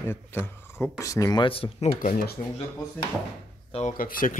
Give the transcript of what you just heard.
Это хоп, снимается. Ну, конечно, уже после того, как все.